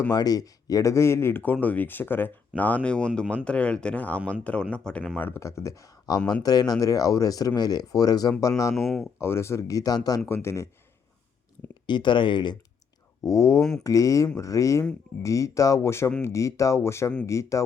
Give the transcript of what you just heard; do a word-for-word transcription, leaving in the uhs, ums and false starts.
ಮಾಡಿ ಎಡಗೈಯಲ್ಲಿ ಇಟ್ಕೊಂಡು ವೀಕ್ಷಕರೇ, ನಾನು ಒಂದು ಮಂತ್ರ ಹೇಳ್ತೇನೆ, ಆ ಮಂತ್ರವನ್ನು ಪಠನೆ ಮಾಡಬೇಕಾಗ್ತದೆ. ಆ ಮಂತ್ರ ಏನಂದರೆ ಅವ್ರ ಹೆಸರು ಮೇಲೆ, ಫಾರ್ ಎಕ್ಸಾಂಪಲ್ ನಾನು ಅವ್ರ ಹೆಸರು ಗೀತಾ ಅಂತ ಅಂದ್ಕೊತೀನಿ, ಈ ಥರ ಹೇಳಿ: ಓಂ ಕ್ಲೀಂ ರೀಂ ಗೀತಾ ವಶಂ ಗೀತಾ ವಶಂ ಗೀತಾ.